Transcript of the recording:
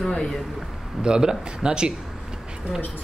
Troje jedno. Dobro, znači. Troje što.